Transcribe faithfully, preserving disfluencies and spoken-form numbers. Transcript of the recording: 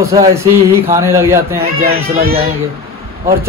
ऐसे ही खाने लग जाते हैं, जेंट्स लग जाएंगे। और।